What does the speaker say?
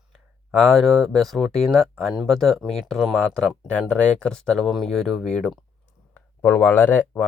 ആ ഒരു ബസ് റൂട്ടിൽ നിന്ന് 50 മീറ്റർ മാത്രം, 2.5 ഏക്കർ സ്ഥലവും ഈ ഒരു വീടും. അപ്പോൾ വളരെ.